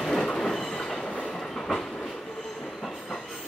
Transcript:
(no speech)